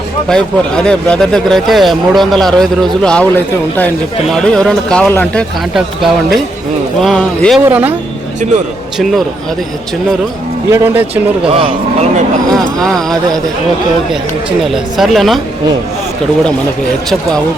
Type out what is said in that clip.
54. అదే బ్రదర్ దగ్గర అయితే 365 రోజులు ఆవులు అయితే ఉంటాయని చెప్తున్నాడు. ఎవరైనా కావాలంటే కాంటాక్ట్ కావండి. ఏ ఊరనా? చిన్నూరు. చిన్నూరు. అది చిన్నూరు, ఏడు ఉండే చిన్నూరు కదా. అదే అదే, ఓకే ఓకే, చిన్నలే. సర్లేనా. ఇక్కడ కూడా మనకు హెచ్ఎఫ్ ఆవు.